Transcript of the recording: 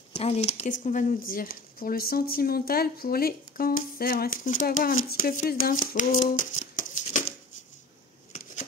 Allez, qu'est-ce qu'on va nous dire pour le sentimental, pour les cancers? Est-ce qu'on peut avoir un petit peu plus d'infos?